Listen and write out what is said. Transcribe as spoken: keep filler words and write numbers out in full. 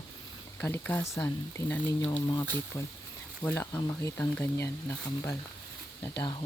Kalikasan. Tingnan ninyo, mga people. Wala kang makitang ganyan na kambal na dahon.